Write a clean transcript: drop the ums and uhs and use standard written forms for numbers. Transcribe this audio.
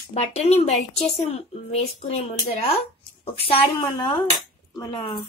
బటర్ని melt చేసి వేసుకునే ముందర ఒకసారి మన